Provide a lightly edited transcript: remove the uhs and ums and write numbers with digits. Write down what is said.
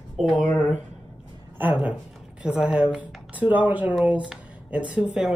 Or I don't know, because I have two Dollar Generals and two Family.